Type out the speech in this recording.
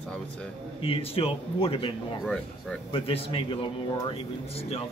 I would say. He still would have been normal. Right. But this may be a little more even stealthy.